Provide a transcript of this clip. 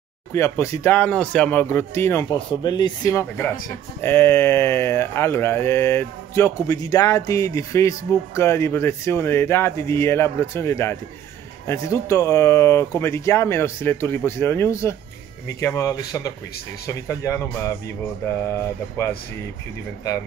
Qui a Positano, siamo a Grottino, un posto bellissimo. Grazie. Allora, ti occupi di dati, di Facebook, di protezione dei dati, di elaborazione dei dati. Innanzitutto, come ti chiami ai nostri lettori di Positano News? Mi chiamo Alessandro Acquisti, sono italiano ma vivo da quasi più di 20 anni.